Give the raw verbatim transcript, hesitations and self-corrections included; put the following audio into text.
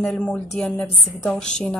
ال moule ديالنا بالزبده ورشينا.